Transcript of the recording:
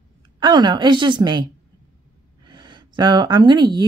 I don't know. It's just me. So I'm going to